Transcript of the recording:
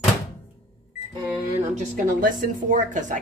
And I'm just going to listen for it because I